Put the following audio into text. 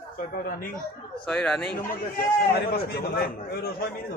6 running. 6 running. 5 minute hole. 6 minute.